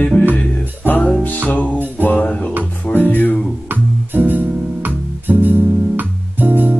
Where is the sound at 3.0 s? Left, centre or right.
Left.